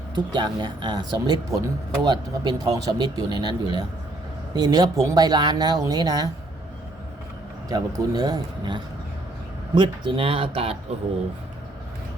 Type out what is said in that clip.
ทุกอย่างเนี่ยสำเร็จผล เพราะว่าเขาเป็นทองสำริดอยู่ในนั้นอยู่แล้ว นี่เนื้อผงใบลานนะองค์นี้นะ เจ้าพระคุณเอ้ยนะ มืดนะอากาศโอ้โห